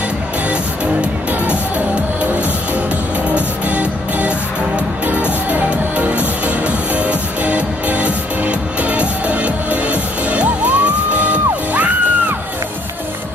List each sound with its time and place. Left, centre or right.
1.5 s music: right